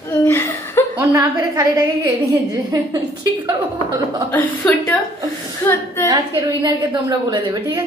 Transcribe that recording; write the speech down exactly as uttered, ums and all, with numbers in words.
ও না পেরে খালিটাকে খেয়ে নিয়েছে, কি করবো বলো? ফুটো। আজকের উইনারকে তোমরা বলে দেবে, ঠিক আছে?